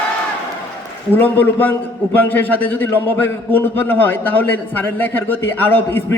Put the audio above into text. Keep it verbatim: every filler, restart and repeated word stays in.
উলম্ব উপাং- উপাংশের সাথে যদি লম্বভাবে কোণ উৎপন্ন হয়, তাহলে স্যারের লেখার গতি আরব স্পিড।